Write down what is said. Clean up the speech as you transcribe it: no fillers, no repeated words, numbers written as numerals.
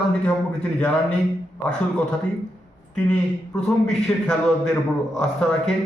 কারণটি সম্পর্কে তিনি জানাননি। আসল কথাটি, তিনি প্রথম বিশ্বের খেলোয়াড়দের উপর আস্থা রাখেন।